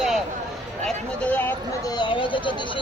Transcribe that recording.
आतमध्ये या, आतमध्ये आवाजाच्या दिशेने.